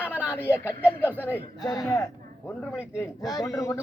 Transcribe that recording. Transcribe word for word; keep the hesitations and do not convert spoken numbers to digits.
ராமனாகிய கஞ்சன் கம்சனை சரிங்க. கொன்று முடித்தேன். கொன்று கொண்டு.